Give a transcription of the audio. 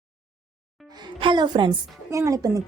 Hello friends, ഞങ്ങളിപ്പോൾ.